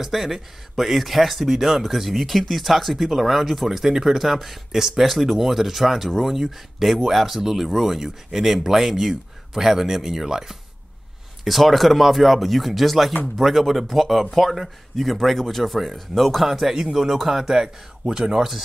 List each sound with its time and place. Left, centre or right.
0.0 s speech: centre
11.4 s speech: centre
17.6 s speech: right